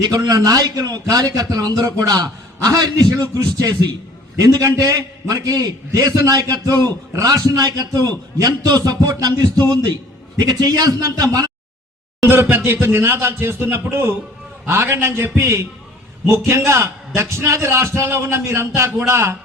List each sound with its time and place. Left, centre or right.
0.0 s a man's voice: right
12.2 s speech: right